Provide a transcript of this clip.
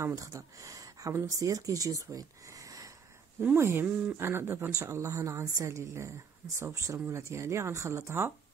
حامض خضر، حامض مصير كيجي زوين. المهم أنا دابا ان شاء الله أنا غنسالي نصاوب الشرموله ديالي، غنخلطها.